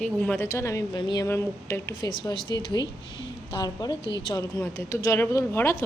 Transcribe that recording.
ঘুমাতে চল, আমি আমার মুখটা একটু ফেস ওয়াশ দিয়ে ধুই, তারপরে তুই চল ঘুমাতে। তো জলের বোতল ভরা তো?